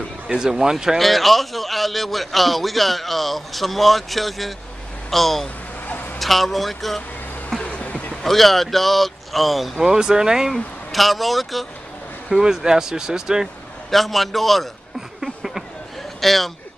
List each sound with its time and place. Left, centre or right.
0.3 s speech: centre
0.9 s a man's voice: centre
7.6 s insect: left
8.2 s a man's voice: centre
10.5 s a man's voice: centre
13.8 s a man's voice: centre
15.1 s a sound: centre
16.2 s speech: centre